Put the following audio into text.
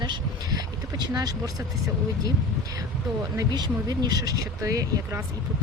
І ти починаєш борсатися у воді, то найбільш ймовірніше, що ти якраз і потонеш.